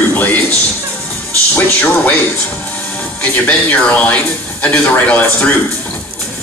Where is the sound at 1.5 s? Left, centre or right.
Left.